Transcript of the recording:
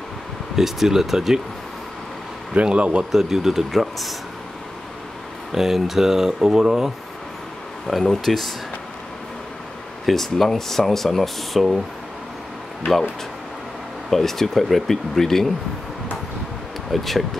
He's still lethargic, drank a lot of water due to the drugs, and overall, I notice his lung sounds are not so loud, but it's still quite rapid breathing. I checked.